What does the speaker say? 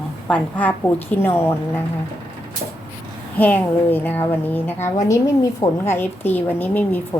ปั่นผ้าปูที่นอนนะคะ แห้งเลยนะคะ วันนี้นะคะ วันนี้ไม่มีฝนค่ะ FC วันนี้ไม่มีฝน